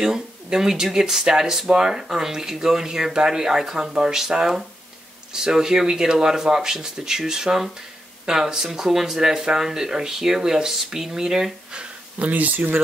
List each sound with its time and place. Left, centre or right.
0.0 s speech: centre
11.8 s speech: right